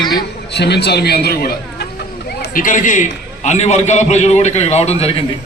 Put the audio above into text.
క్షమించాలి మీ అందరూ కూడా. ఇక్కడికి అన్ని వర్గాల ప్రజలు కూడా ఇక్కడికి రావడం జరిగింది.